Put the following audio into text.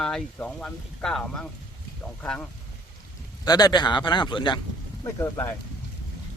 มาอีก2 วันที่9มั้งสองครั้ง แล้วได้ไปหาพนักงานสอบสวนยัง ไม่เคยไป